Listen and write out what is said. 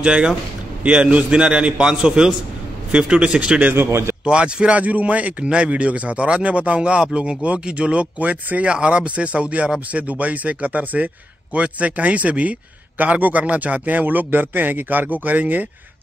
जाएगा। ये नुस दिनार यानी 500 फिल्स 50 to 60 days में पहुंच जाएगा। तो आज फिर हाजिर हूं मैं एक नए वीडियो के साथ, और आज मैं बताऊंगा आप लोगों को कि जो लोग कुवैत से या अरब से, सऊदी अरब से, दुबई से, कतर से, कुवैत से, कहीं से भी कार्गो करना चाहते हैं, वो लोग डरते हैं कि कार्गो करेंगे।